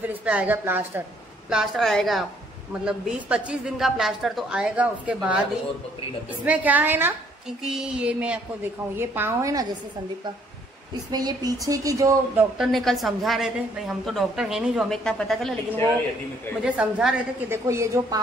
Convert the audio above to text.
फिर इस पे आएगा प्लास्टर, प्लास्टर आएगा मतलब 20-25 दिन का प्लास्टर तो आएगा, उसके बाद ही। इसमें क्या है ना, क्योंकि ये मैं आपको दिखाऊं, ये पाँव है ना जैसे संदीप का, इसमें ये पीछे की जो डॉक्टर ने कल समझा रहे थे, भाई हम तो डॉक्टर है नहीं जो हमें इतना पता चला, लेकिन वो मुझे समझा रहे थे कि देखो ये जो पाँव।